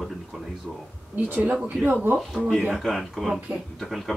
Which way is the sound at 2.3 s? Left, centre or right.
Centre.